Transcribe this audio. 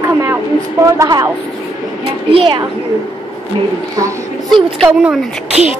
Come out and explore the house. Yeah. See what's going on in the kitchen.